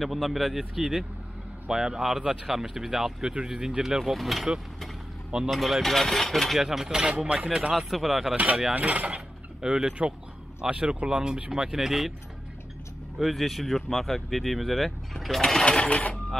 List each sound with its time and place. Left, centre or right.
0.0 s speech: centre
4.0 s speech: centre
5.5 s speech: centre
8.7 s speech: right
11.8 s speech: centre
13.2 s speech: centre; by 16.2 s left